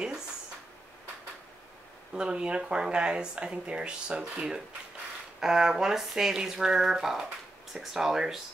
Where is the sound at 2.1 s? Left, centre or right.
Centre.